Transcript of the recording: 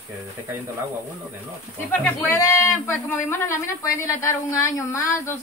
Que le esté cayendo el agua a uno de noche. Sí, porque pueden, pues como vimos las láminas, pueden dilatar un año más, 2